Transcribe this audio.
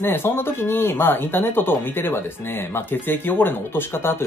ね、そんな時に、インターネット等を見てればですね、血液汚れの落とし方と